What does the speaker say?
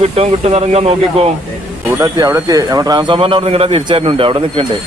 കിട്ടും കിട്ടും ഇറങ്ങാൻ നോക്കിക്കോ. ഇവിടെ എത്തി, അവിടെ എത്തി. നമ്മൾ ട്രാൻസ്ഫോമറിന്റെ അവിടെ നിങ്ങളുടെ തിരിച്ചു തരുന്നുണ്ട്, അവിടെ നിൽക്കുന്നുണ്ട്.